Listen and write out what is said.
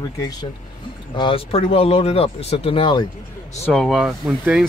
Navigation. It's pretty well loaded up. It's a Denali. So when Dane